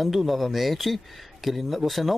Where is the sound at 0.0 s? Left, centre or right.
Centre.